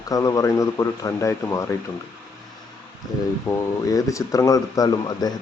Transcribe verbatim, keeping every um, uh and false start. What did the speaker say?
എന്ന് പറയുന്നത് ഇപ്പോൾ ഒരു ട്രെൻഡായിട്ട് മാറിയിട്ടുണ്ട്. ഇപ്പോൾ ഏത് ചിത്രങ്ങളെടുത്താലും അദ്ദേഹം.